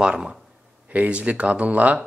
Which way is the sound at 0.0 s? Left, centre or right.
Centre.